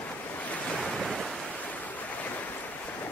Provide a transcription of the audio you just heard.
(no speech)